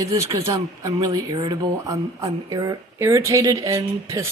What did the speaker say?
This because I'm really irritable. I'm irritated and pissed.